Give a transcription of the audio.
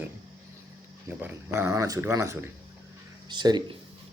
இங்கே பாருங்கள், வேணாம் வேணாம் சூரி, வேணாம் சூரி. சரி.